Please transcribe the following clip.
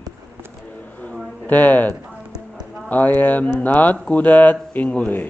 That I am not good at English.